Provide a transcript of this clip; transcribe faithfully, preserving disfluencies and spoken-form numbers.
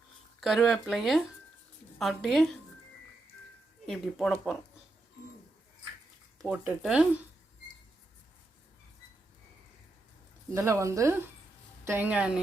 கருவேப்பிலையை அப்படியே இப்படி போட போகிறோம். போட்டுட்டு இதில் வந்து தேங்காய் எண்ணெய்.